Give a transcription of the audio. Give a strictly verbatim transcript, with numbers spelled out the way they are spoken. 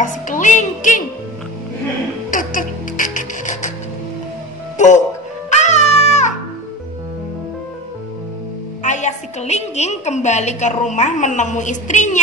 Si Kelingking. Buk. Ah! Ayah si Kelingking kembali ke rumah menemui istrinya.